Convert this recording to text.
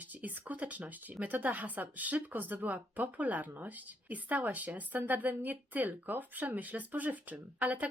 I skuteczności metoda HACCP szybko zdobyła popularność i stała się standardem nie tylko w przemyśle spożywczym, ale także